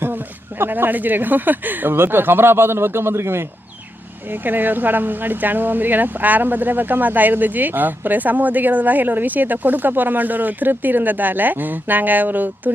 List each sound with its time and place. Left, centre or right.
0.0 s speech: right
4.3 s speech: right